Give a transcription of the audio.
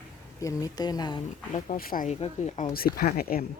เปลี่ยนมิเตอร์น้ำแล้วก็ไฟก็คือเอา 15 แอมป์